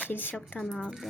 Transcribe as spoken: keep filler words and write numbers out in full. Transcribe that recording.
Şok'tan aldım.